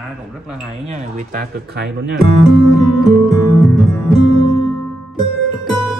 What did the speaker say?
Cũng rất là hay nha, guitar cực hay luôn nha.